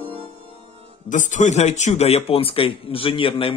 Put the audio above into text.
Достойное чудо японской инженерной.